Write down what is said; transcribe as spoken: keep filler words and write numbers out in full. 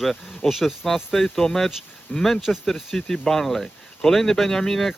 O szesnastej to mecz Manchester City-Burnley. Kolejny Beniaminek.